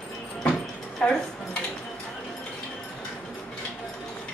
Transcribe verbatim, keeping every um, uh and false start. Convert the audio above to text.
తడుస్తుంది.